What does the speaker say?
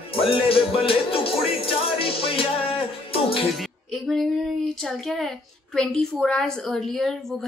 एक मिनट, ये चल क्या रहा है? 24 hours earlier वो।